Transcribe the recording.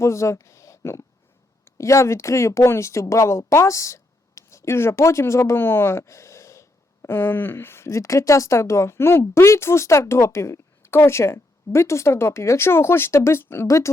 Ну, я відкрию повністю Бравл Pass. І вже потім зробимо відкриття стардроп. Ну, битву стардропів. Коротше, битву стардропів. Якщо ви хочете битву.